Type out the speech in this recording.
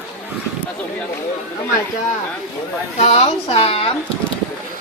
เอาใหม่จ้า สอง สาม